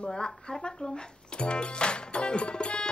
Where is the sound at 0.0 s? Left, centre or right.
Left.